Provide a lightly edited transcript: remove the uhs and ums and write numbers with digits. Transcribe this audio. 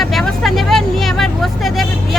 ব্যবস্থা নেবেন, নিয়ে আবার বসতে দেবে।